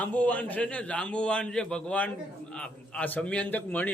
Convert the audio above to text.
જાંબુવાન છે ને, જાંબુવાન જે ભગવાન આ સ્યમંતક મણિ.